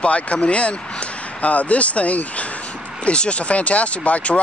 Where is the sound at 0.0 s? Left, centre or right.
Left.